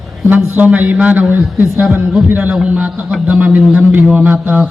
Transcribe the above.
মান সামা ঈমানান ওয়া ইহতিসাবান গুফিরা লাহু মা তাকাদ্দামা মিন যামবিহি ওয়া মা।